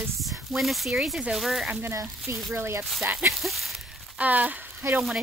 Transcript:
When the series is over, I'm gonna be really upset. I don't want to.